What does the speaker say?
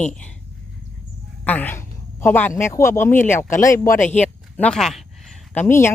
พ่อบ้านแม่ครัวบ่มีแล้วก็เลยบ่ได้เฮ็ดเนาะค่ะ ก็มีหยัง